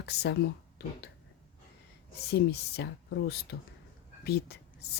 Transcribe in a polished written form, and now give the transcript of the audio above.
Так само тут. Всі місця просто під.